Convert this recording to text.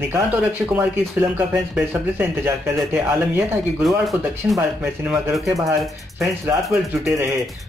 रजनीकांत और अक्षय कुमार की इस फिल्म का फैंस बेसब्री से इंतजार कर रहे थे। आलम यह था कि गुरुवार को दक्षिण भारत में सिनेमाघरों के बाहर फैंस रात भर जुटे रहे।